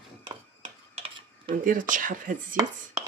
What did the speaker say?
غندير تشحر في هاد الزيت.